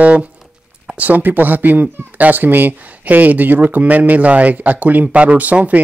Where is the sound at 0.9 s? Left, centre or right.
Right.